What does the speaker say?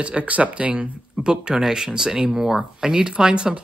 Accepting book donations anymore. I need to find some.